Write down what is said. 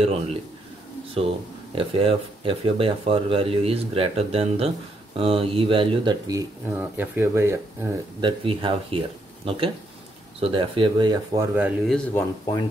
Only. So FA by FR value is greater than the E value that we FA by that we have here. Okay, so the FA by FR value is 1.